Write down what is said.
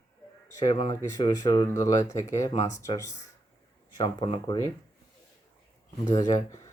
শেরেবাংলা কৃষি বিশ্ববিদ্যালয় থেকে মাস্টার্স সম্পন্ন করি। 2000।